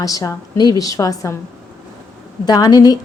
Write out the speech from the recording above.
ఆశ, నీ విశ్వాసం. దానిని.